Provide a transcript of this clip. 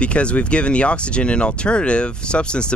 Because we've given the oxygen an alternative substance to